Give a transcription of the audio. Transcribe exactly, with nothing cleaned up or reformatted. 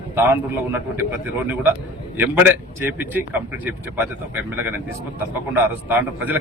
తాండూరులో ఉన్నటువంటి ప్రతి రోడ్ని కూడా ఎంబడే చేపించి కంప్లీట్ చేపించే బాధ్యత ఒక ఎమ్మెల్యేగా నేను తీసుకుని తప్పకుండా ఆ రోజు తాండూరు ప్రజలకు.